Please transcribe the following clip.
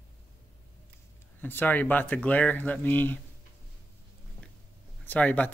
And sorry about the glare. Sorry about